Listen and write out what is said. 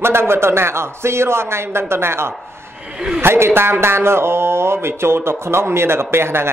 មិនដឹងវាទៅណាអស់ ស៊ីរាល់ថ្ងៃមិនដឹងទៅណាអស់ហើយ។ គេតាមដានមើល អូ វាចូលទៅក្នុងមានតែកាពះហ្នឹង។